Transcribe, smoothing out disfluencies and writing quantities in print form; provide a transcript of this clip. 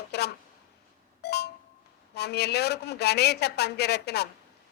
ஸ்தோத்திரம். நாம் எல்லோருக்கும் கணேச பஞ்சரத்னம்.